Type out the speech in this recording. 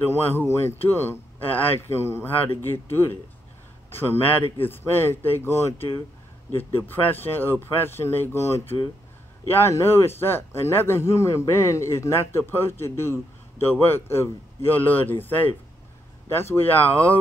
The one who went to him and asked him how to get through this traumatic experience they going through, this depression, oppression they going through. Y'all know it's up. Another human being is not supposed to do the work of your Lord and Savior. That's what y'all.